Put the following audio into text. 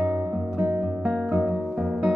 (no speech)